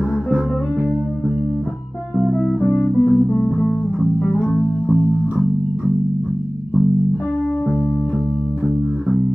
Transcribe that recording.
(no speech)